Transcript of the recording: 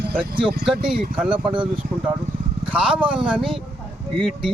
ప్రతి ఒక్కటి కళ్ళ పండుగ చూసుకుంటాడు. కావాలని ఈ.